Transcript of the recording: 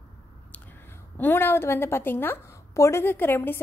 மூணாவது வந்து பார்த்திங்கன்னா பொடுகுக்கு ரெமடி.